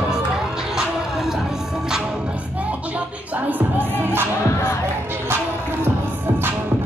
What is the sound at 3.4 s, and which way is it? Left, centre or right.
Music, right.